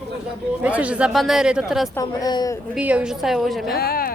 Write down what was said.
Wiecie, że za banery to teraz tam biją i rzucają o ziemię?